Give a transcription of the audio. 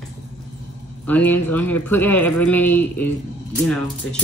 Onions on here. Put however many, you know, that you